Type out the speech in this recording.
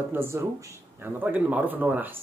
تنزلوش، يعني الراجل معروف ان هو نحس.